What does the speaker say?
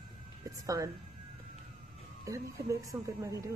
It's fun. And you can make some good money doing